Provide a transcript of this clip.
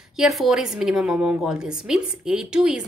Here 4 is minimum among all this, means A2 is